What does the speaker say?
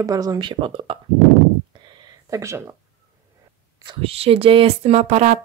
Bardzo mi się podoba. Także no. Coś się dzieje z tym aparatem.